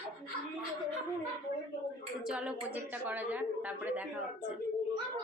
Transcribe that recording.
তো চলো প্রজেক্টটা করা যাক, তারপরে দেখা হচ্ছে।